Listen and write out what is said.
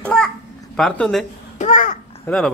പാർത്തു എന്തേ? അതാണോ?